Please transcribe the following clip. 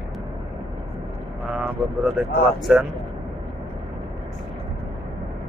বন্ধুরা দেখতে পাচ্ছেন।